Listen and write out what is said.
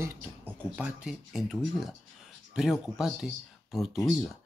Esto, ocupate en tu vida, preocupate por tu vida.